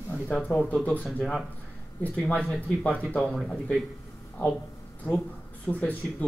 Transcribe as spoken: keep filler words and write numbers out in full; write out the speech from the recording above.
În literatura ortodoxă, în general, este o imagine tripartită a omului, adică au trup, suflet și duh.